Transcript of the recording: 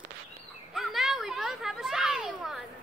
And now we both have a shiny one.